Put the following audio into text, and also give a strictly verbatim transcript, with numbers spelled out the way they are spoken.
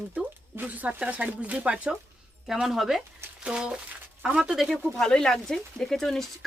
কিন্তু দুশো ষাট টাকা শাড়ি বুঝতেই পারছো কেমন হবে। তো আমার তো দেখে খুব ভালোই লাগছে, দেখেছো নিশ্চয়ই।